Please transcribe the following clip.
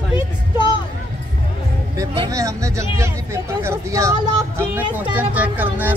Paper में हमने जल्दी जल्दी पेपर कर दिया, हमने क्वेश्चन चेक करना है।